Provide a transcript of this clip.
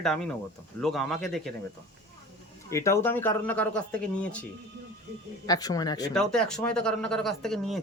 আমি নেবো তো, লোক আমাকে দেখে নেবে তো। এটাও তো আমি কারোর না কারো কাছ থেকে নিয়েছি। এক সময় না এক সময়। এটাও তো এক সময় তো কারোর না কারো কাছ থেকে নিয়েছি।